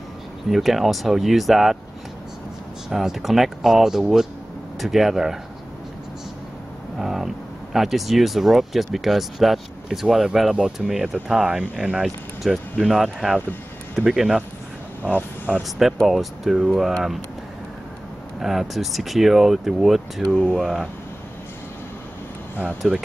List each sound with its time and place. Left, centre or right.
0.5 s speech: centre
2.9 s speech: centre
7.0 s a sound: centre
7.7 s speech: centre
15.8 s speech: centre
18.4 s speech: centre
22.8 s speech: centre